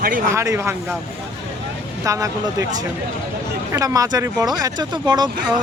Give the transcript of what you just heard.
হাড়ি ভাঙ্গা। দানাগুলো দেখছেন, এটা মাঝারি বড়, এর চেয়ে তো বড়।